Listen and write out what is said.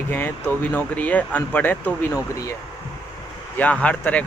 लिखे हैं तो भी नौकरी है, अनपढ़ है तो भी नौकरी है। यहाँ हर तरह।